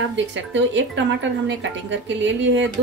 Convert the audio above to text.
आप देख सकते हो एक टमाटर हमने कटिंग करके ले लिए है, दो।